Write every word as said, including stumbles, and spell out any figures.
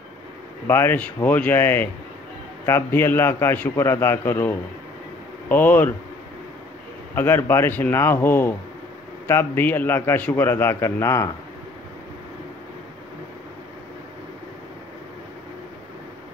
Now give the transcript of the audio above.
बारिश हो जाए तब भी अल्लाह का शुक्र अदा करो, और अगर बारिश ना हो तब भी अल्लाह का शुक्र अदा करना।